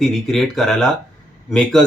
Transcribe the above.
ती रिक्रिएट करायला मेकर्स.